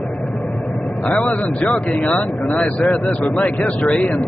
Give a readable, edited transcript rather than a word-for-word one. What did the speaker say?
I wasn't joking, Unc, when I said this would make history and